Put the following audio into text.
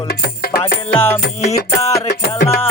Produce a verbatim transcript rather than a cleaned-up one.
পাগলামি তার খেলা।